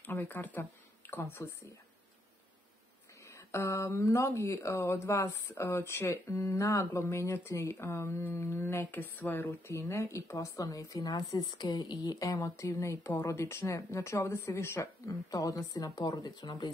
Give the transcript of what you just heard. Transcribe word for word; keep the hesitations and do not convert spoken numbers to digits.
Ovo je karta konfuzije. Mnogi od vas će naglo menjati neke svoje rutine, i poslovne, i finansijske, i emotivne, i porodične. Znači, ovde se više to odnosi na porodicu, na bliske.